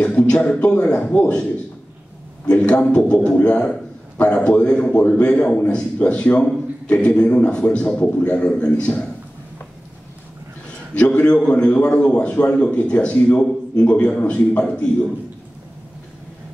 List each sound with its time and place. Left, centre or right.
0.0 s a man's voice: centre
2.4 s a man's voice: centre
11.0 s a man's voice: left